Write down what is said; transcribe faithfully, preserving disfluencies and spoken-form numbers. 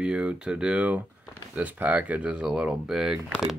You to do. This package is a little big to